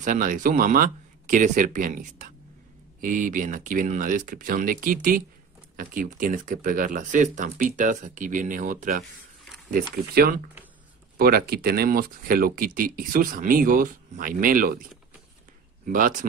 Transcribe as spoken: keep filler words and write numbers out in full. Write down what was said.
Manzana de su mamá, quiere ser pianista. Y bien, aquí viene una descripción de Kitty. Aquí tienes que pegar las estampitas. Aquí viene otra descripción. Por aquí tenemos Hello Kitty y sus amigos, My Melody. Batman.